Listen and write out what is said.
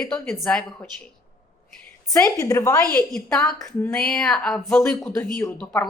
Від зайвих очей. Це підриває і так не велику довіру до парламенту.